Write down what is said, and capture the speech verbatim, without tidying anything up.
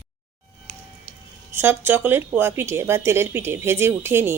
সব চকলেট পোয়া পিঠে বা তেলের পিঠে ভেজে উঠিয়ে নিয়ে।